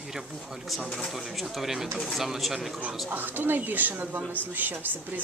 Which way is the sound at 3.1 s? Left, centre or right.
Right.